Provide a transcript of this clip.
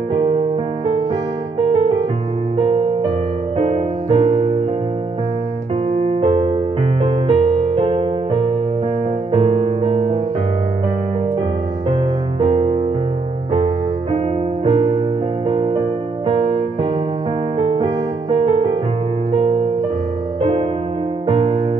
(no speech)